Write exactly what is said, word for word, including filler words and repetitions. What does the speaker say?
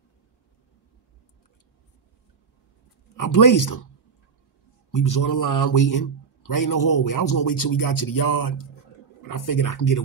I blazed him. We was on the line waiting, right in the hallway. I was gonna wait till we got to the yard, but I figured I can get